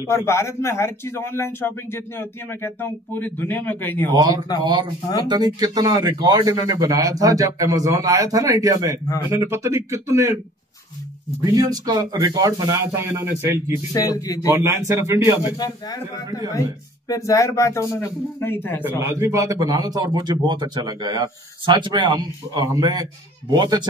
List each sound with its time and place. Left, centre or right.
0.0 s speech: centre
4.1 s a man's voice: centre
11.5 s a man's voice: centre
13.9 s speech: centre
14.5 s a man's voice: centre
15.5 s speech: centre
17.1 s speech: centre
18.9 s a man's voice: centre